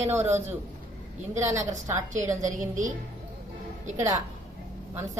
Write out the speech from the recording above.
15వ రోజు ఇందిరానగర్ స్టార్ట్ చేయడం జరిగింది. ఇక్కడ మన.